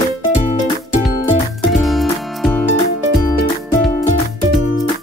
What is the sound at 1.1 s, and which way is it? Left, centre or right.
Music, centre.